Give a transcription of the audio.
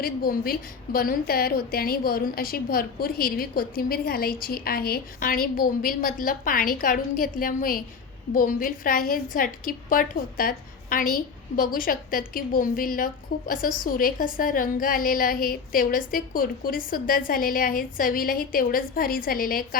बोंबील बनून तयार होते आणि वरून अशी भरपूर हिरवी कोथिंबीर घालायची आहे. आणि बोंबीलमधलं पाणी काढून घेतल्यामुळे बोंबील फ्राय हे झटकीपट होतात. आणि बघू शकतात की बोंबीलला खूप असं सुरेख असा रंग आलेला आहे, तेवढंच ते कुरकुरीतसुद्धा झालेले आहे, चवीलाही तेवढंच भारी झालेलं आहे.